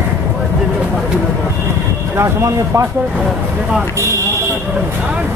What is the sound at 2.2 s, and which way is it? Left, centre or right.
Speech, right.